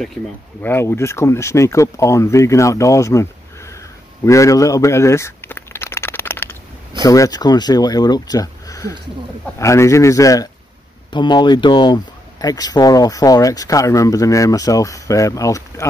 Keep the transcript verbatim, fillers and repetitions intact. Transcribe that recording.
Check him out. Well, we're just coming to sneak up on Vegan Outdoorsman. We heard a little bit of this, so we had to come and see what he were up to. And he's in his uh, Pomoly Dome X four oh four X, can't remember the name myself. Um, I'll,